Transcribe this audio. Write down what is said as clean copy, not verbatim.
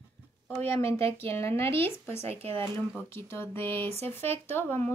Obviamente aquí en la nariz pues hay que darle un poquito de ese efecto. Vamos.